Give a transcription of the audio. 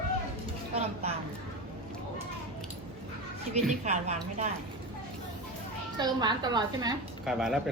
ก็น้ำตาล ชีวิตที่ขาดหวานไม่ได้ เติมหวานตลอดใช่ไหม ขาดหวานแล้วเป็น